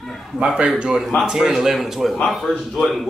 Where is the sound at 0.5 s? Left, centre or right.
Centre.